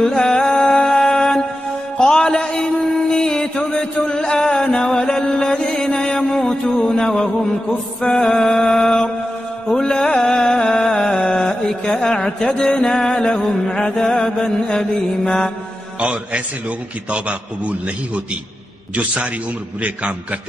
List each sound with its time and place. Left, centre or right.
0.0 s music: centre
5.8 s mantra: centre
6.9 s music: centre
8.5 s mantra: left
9.7 s music: centre
11.1 s mantra: centre
11.8 s music: centre
13.5 s mantra: centre
16.0 s a man's voice: right
19.8 s a man's voice: right